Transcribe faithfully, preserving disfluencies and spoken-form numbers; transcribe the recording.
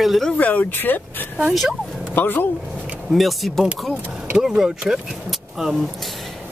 A little road trip. Bonjour. Bonjour. Merci beaucoup. Little road trip. Um,